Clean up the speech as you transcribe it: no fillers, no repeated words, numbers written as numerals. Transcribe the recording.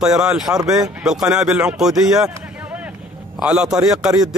الطيران الحربي بالقنابل العنقودية على طريق قرية.